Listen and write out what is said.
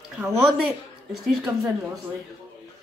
Холодный и слишком замерзлый.